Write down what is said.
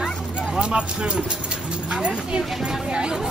I'm up soon.